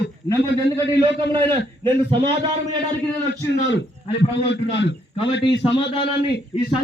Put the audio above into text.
నెమ్మది, ఎందుకంటే ఈ లోకంలో అయినా నేను సమాధానం ఇవ్వడానికి నేను వచ్చి ఉన్నాను అని ప్రభు అంటున్నాడు. కాబట్టి ఈ సమాధానాన్ని ఈ.